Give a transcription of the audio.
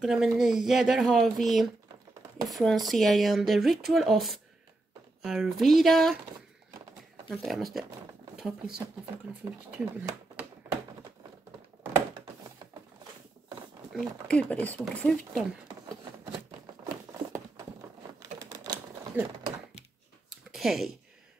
Nummer 9, där har vi ifrån serien The Ritual of Arvida. Vänta, jag måste ta pincetten för att kunna få ut tuben här. Men gud vad det är svårt att få ut dem. Nu. Okej.